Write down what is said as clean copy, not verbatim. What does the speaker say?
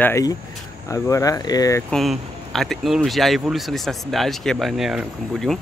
Aí, agora, com a tecnologia, a evolução dessa cidade, que é Balneário Camboriú.